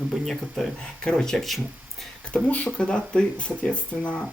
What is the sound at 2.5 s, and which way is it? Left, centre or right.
Speech, left.